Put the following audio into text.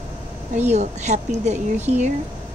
Are you happy that you're here?